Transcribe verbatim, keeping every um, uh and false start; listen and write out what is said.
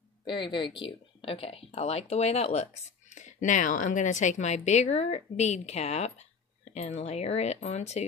Very, very cute. Okay, I like the way that looks. Now I'm gonna take my bigger bead cap and layer it onto